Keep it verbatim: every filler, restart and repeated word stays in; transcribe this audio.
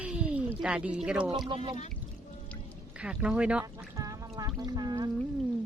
ตาดีกระโดด ลมลมลม คักเนาะเฮ้ยเนาะ นะคะน่ารักนะคะ อืม